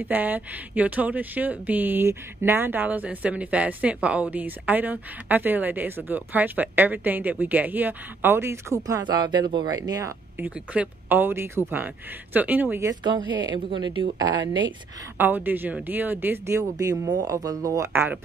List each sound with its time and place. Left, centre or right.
0.0 s speech: centre